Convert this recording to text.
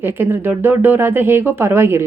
ಯಾಕೆಂದರೆ ದೊಡ್ಡ ದೊಡ್ಡವರಾದರೆ ಹೇಗೋ ಪರವಾಗಿರಲಿಲ್ಲ.